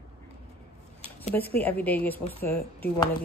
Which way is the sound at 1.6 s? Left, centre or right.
Centre.